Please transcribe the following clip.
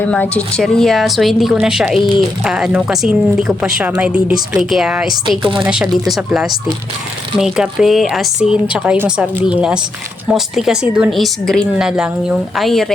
Yung mga chicheria. So, hindi ko na siya ano, kasi hindi ko pa siya may di-display. Kaya, stay ko muna siya dito sa plastic. May kape, asin, tsaka yung sardinas. Mostly kasi dun is green na lang yung, ay,